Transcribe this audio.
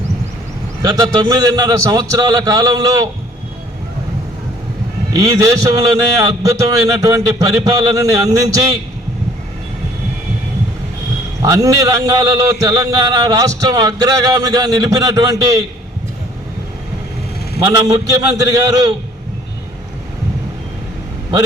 గత 9.5 సంవత్సరాల కాలంలో ఈ దేశంలోనే అద్భుతమైనటువంటి పరిపాలనని అందించి అన్ని రంగాలలో తెలంగాణ రాష్ట్రం అగ్రగామిగా నిలిపినటువంటి మన ముఖ్యమంత్రి గారు.